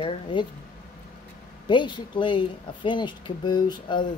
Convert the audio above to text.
It's basically a finished caboose other